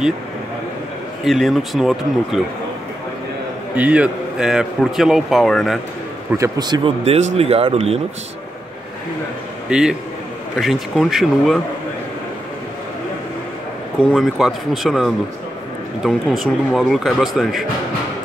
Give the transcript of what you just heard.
E Linux no outro núcleo. E por que low power, né? Porque é possível desligar o Linux e a gente continua com o M4 funcionando. Então o consumo do módulo cai bastante.